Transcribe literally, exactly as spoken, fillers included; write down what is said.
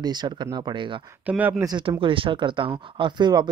Restart करना पड़ेगा। तो मैं अपने सिस्टम को रिस्टार्ट करता हूँ और फिर वापस।